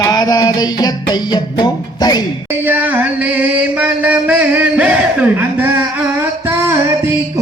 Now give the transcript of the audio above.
தாதாதைய தையத்தோம் தை. யாலே மலமேலே அந்த ஆத்தாதி.